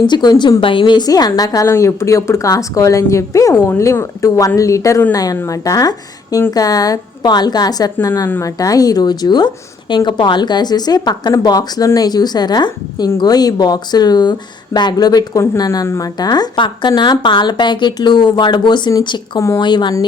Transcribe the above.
నుంచి కొంచెం భయం వేసి ఎండాకాలం ఎప్పుడు ఎప్పుడు కాసుకోవాలని చెప్పి ఓన్లీ 1 లీటర్ ఉన్నాయన్నమాట. ఇంకా పాలు కాసేస్తున్నాను అనమాట ఈరోజు. ఇంకా పాలు కాసేసి పక్కన బాక్సులు ఉన్నాయి చూసారా, ఇంగో ఈ బాక్సులు బ్యాగ్లో పెట్టుకుంటున్నాను అనమాట. పక్కన పాల ప్యాకెట్లు వడబోసిన చిక్కము ఇవన్నీ.